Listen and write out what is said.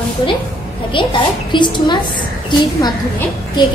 করে থাকে তারা ক্রিসমাস ট্রির মাধ্যমে কেক।